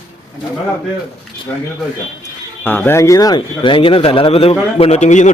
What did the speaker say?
ആ, ബാങ്കിൽ നിന്നാണ്, ബാങ്കിൽ നിന്ന്. അല്ലാതെ ഇത് വെണ്ണൂറ്റും കുയ്യൊന്നും.